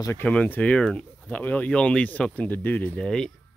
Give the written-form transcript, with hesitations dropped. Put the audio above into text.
I come into here and I thought, well, you all need something to do today.